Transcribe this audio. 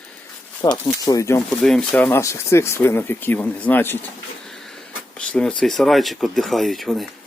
Так, ну що, йдемо подивимося наших цих свинок, які вони. Значить, пішли ми в цей сарайчик, віддихають вони.